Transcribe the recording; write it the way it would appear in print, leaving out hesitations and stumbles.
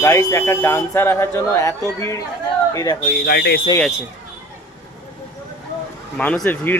Guys একটা dancer আসার জন্য এত ভিড়, এই দেখো এই গাড়িটা এসে গেছে, মানুষের ভিড়।